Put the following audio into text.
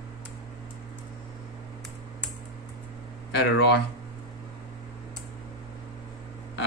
Android.